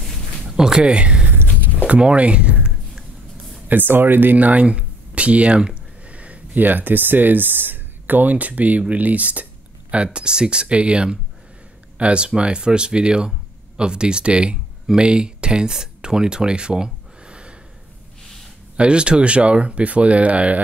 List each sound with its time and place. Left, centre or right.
0.5 s a sound: centre
1.9 s speech: right
3.6 s speech: right
18.8 s speech: right